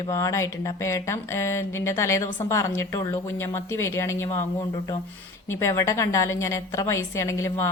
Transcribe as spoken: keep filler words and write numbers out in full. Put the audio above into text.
ഒരുപാടായിട്ടുണ്ട്. അപ്പോൾ ഏട്ടൻ ഇതിന്റെ തലേ ദിവസം പറഞ്ഞിട്ടുള്ളൂ, കുഞ്ഞമ്മത്തി വരികയാണെങ്കിൽ വാങ്ങുന്നുണ്ട് കേട്ടോ. ഇനിയിപ്പോൾ എവിടെ കണ്ടാലും ഞാൻ എത്ര പൈസയാണെങ്കിലും.